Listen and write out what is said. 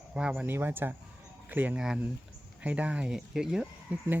ว่าวันนี้ว่าจะเคลียร์งานให้ได้เยอะๆนิดนึง